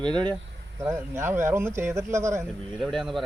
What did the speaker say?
വീട് എവിടെയാ? സാറേ, ഞാൻ വേറെ ഒന്നും ചെയ്തിട്ടില്ല സാറേ. വീട് എവിടെയാന്ന് പറ.